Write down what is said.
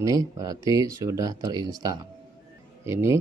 Ini berarti sudah terinstal. Ini.